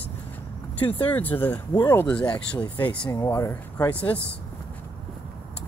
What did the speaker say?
Two-thirds of the world is actually facing water crisis.